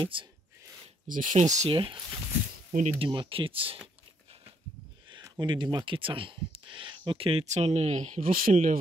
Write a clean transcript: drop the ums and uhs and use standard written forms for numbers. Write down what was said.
There's a fence here when they demarcate them. Okay, it's on a roofing level.